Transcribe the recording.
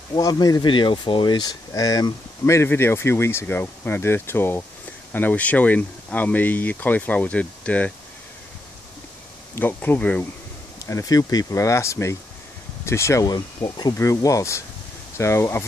What I've made a video for is, I made a video a few weeks ago when I did a tour, and I was showing how my cauliflowers had got clubroot, and a few people had asked me to show them what clubroot was. So I've